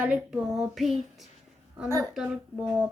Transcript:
Pit. Anlık bo.